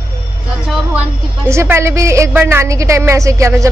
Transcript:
तो अच्छा हुआ भगवान की कृपा। इससे पहले भी एक बार नानी के टाइम में ऐसे किया था, जब।